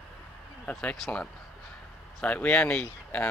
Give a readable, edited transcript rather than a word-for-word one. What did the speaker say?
That's excellent. So we only